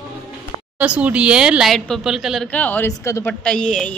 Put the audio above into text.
Suit ये है light purple colour का और इसका दुपट्टा ये है।